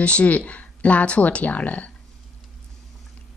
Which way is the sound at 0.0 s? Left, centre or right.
Left.